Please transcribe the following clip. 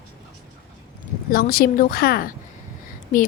ลองชิมดูค่ะ มี